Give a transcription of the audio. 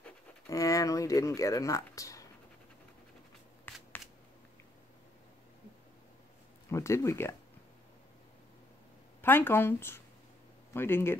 And we didn't get a nut. What did we get? Pine cones. We didn't get